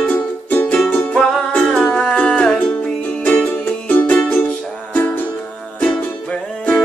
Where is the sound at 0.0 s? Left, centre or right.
Left.